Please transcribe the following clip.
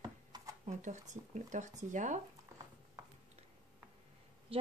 En tortilla.